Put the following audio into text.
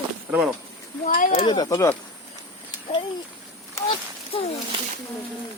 এটা মারো। এই যে তাজওয়ার।